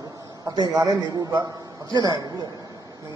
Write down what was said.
အသင်္ကာနဲ့နေဖို့အတွက်မဖြစ်နိုင်ဘူးတဲ့။